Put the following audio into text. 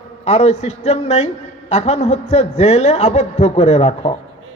আর ওই সিস্টেম নেই, এখন হচ্ছে জেলে আবদ্ধ করে রাখো।